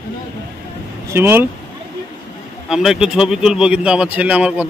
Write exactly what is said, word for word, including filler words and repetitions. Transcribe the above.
শিমুল, আমরা একটু ছবি তুলবো, কিন্তু আমার ছেলে আমার কথা।